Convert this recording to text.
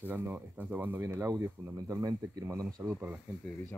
Están llevando bien el audio fundamentalmente. Quiero mandar un saludo para la gente de Villa